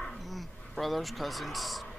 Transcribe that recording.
Brothers, cousins.